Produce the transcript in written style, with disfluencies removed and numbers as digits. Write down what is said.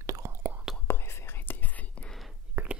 De rencontre préféré des fées et que les